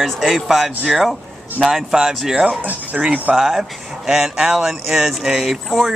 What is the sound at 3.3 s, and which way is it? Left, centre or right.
Speech, centre.